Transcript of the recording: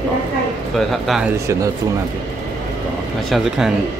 所以他当然还是选择住那边。那下次看。